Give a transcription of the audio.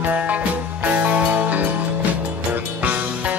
(no speech)